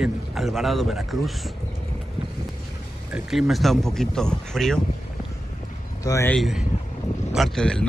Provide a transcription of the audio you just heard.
En Alvarado, Veracruz. El clima está un poquito frío. Todavía hay parte del